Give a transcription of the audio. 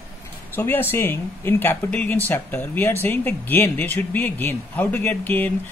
So we are saying in capital gains chapter, we are saying the gain, there should be a gain. How to get gain?